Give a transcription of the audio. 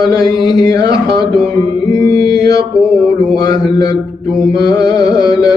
عليه أحد يقول أهلكت مالا.